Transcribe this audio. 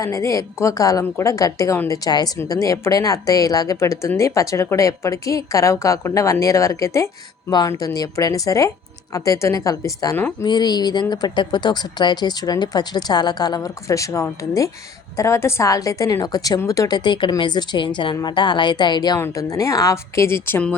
అనేది ఎక్కువ కాలం కూడా గట్టిగా ఉండే ఛాయిస్ ఉంటుంది. ఎప్పుడైనా అత్తయ్య ఇలాగే పెడుతుంది. పచ్చడి కూడా ఎప్పటికీ ఖరాబ్ కాకుండా 1 ఇయర్ వరకు అయితే బాగుంటుంది. ఎప్పుడైనా సరే అత్తయ్యతోనే కల్పిస్తాను. మీరు ఈ విధంగా పెట్టకపోతే ఒకసారి ట్రై చేసి చూడండి, పచ్చడి చాలా కాలం వరకు ఫ్రెష్గా ఉంటుంది. తర్వాత సాల్ట్ అయితే నేను ఒక చెంబుతోటైతే ఇక్కడ మెజర్ చేయించాను అనమాట. అలా అయితే ఐడియా ఉంటుందని హాఫ్ కేజీ చెంబు.